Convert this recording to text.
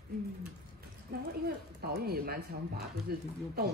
嗯，然后因为导演也蛮常把就是动。